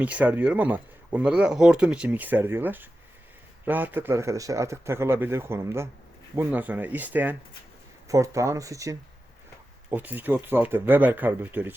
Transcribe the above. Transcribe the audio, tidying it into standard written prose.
Mikser diyorum ama onlara da hortum için mikser diyorlar. Rahatlıkla arkadaşlar artık takılabilir konumda. Bundan sonra isteyen Ford Taunus için 32-36 Weber karbüratör için.